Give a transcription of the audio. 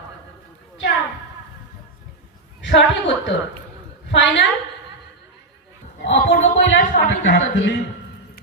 4। সঠিক উত্তর। ফাইনাল। অপূর্ব কৈলাস সঠিক উত্তর দিয়েছে।